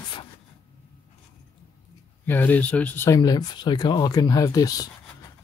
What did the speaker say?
Yeah, it is. So it's the same length. So I can have this.